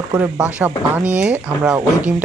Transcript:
করে বাসা বানিয়ে আমরা ওই ডিমটা।